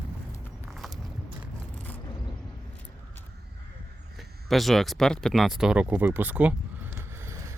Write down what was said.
Peugeot Expert 15-го року випуску.